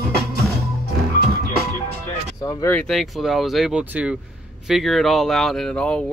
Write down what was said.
So I'm very thankful that I was able to figure it all out and it all